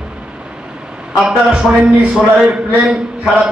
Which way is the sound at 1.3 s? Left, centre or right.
Right.